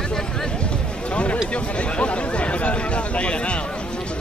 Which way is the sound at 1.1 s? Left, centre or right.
Left.